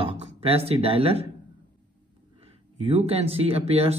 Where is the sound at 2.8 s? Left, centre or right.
Right.